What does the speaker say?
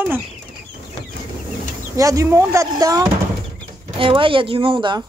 Il y a du monde là-dedans. Et ouais, il y a du monde, hein.